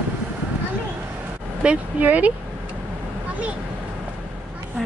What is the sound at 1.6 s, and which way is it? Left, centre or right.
Speech, right.